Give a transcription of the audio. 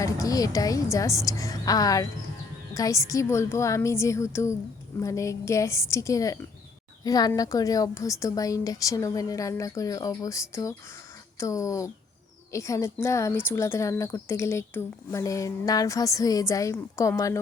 আর কি, এটাই জাস্ট। আর গাইস কি বলবো, আমি যেহেতু মানে গ্যাসটিকে রান্না করে অভ্যস্ত বা ইন্ডাকশান ওভেনে রান্না করে অভ্যস্ত, তো এখানে না আমি চুলাতে রান্না করতে গেলে একটু মানে নার্ভাস হয়ে যাই কমানো।